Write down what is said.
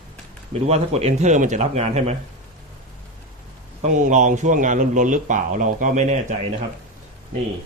ไม่รู้ว่าถ้ากด enter มันจะรับงานให้ไหม ต้องลองช่วงงานล้นๆหรือเปล่าเราก็ไม่แน่ใจนะครับ นี่